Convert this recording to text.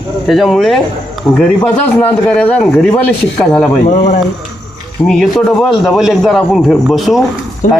त्याच्यामुळे गरिबाचाच नाद करायचा आणि गरिबाला शिक्का झाला पाहिजे. बरोबर आहे. मी येतो डबल डबल एकदा आपण बसू.